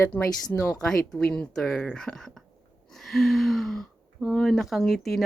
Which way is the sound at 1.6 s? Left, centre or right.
Centre.